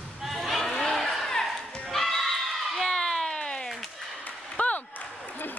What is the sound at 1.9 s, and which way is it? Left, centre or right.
Goat, centre.